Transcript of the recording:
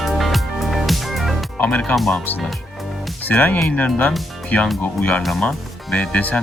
Amerikan Bağımsızlar. Siren Yayınlarından Piyango uyarlama ve desen.